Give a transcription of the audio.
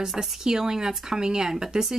There's this healing that's coming in, but this is